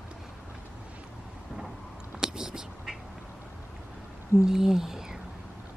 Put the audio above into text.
Yeah.